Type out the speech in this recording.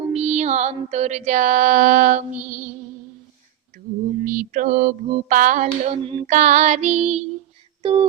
তুমি অন্তর্যামী, তুমি প্রভু পালনকারী।